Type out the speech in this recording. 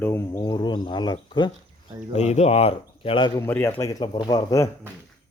3, 4, 5, 6. ಕೆಳಗೆ ಮರಿ ಅತ್ಲಾಗಿತ್ಲ ಬರಬಾರ್ದು.